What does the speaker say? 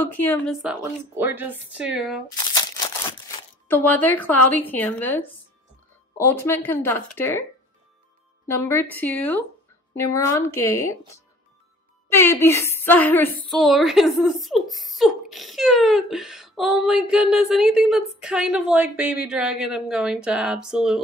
Canvas, that one's gorgeous too. The Weather Cloudy Canvas, Ultimate Conductor, number 2, Numeron Gate, Baby Cyrosaurus, this one's so cute. Oh my goodness, anything that's kind of like Baby Dragon, I'm going to absolutely